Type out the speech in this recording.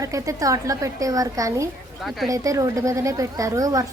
వరకైతే తోటలో పెట్టేవారు, కానీ ఇప్పుడైతే రోడ్డు మీదనే పెట్టారు.